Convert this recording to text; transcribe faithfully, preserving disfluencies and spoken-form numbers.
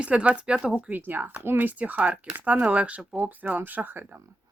Після двадцять п'ятого квітня у місті Харків стане легше по обстрілам шахедами.